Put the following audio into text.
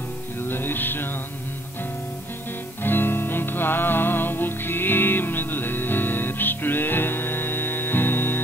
Calculation. Power will keep me led astray.